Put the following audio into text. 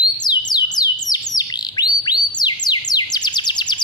(no speech)